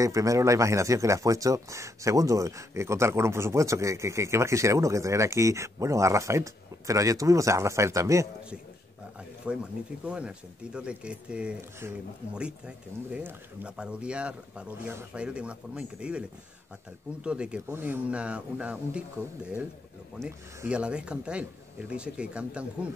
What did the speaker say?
Primero, la imaginación que le has puesto. Segundo, contar con un presupuesto que más quisiera uno que tener aquí, bueno, a Rafael. Pero ayer tuvimos a Rafael también. Sí, fue magnífico en el sentido de que este humorista, este hombre, hace una parodia a Rafael de una forma increíble, hasta el punto de que pone un disco de él, lo pone y a la vez canta él. Él dice que cantan juntos.